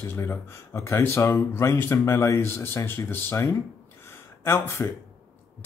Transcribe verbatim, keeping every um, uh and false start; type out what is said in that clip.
Leader. Okay, so ranged and melee is essentially the same. Outfit.